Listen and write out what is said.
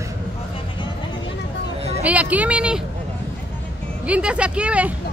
Y aquí, Mini. Guíntese aquí, ve.